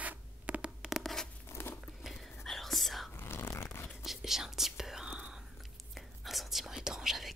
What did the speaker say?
Alors ça, j'ai un petit peu un sentiment étrange avec.